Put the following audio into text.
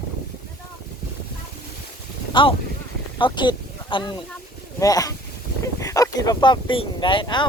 ເອົ້າ ເຮົາຄິดอัน แม่ ເຮົາຄິดว่าป้าปิ่งได๋ เอ้า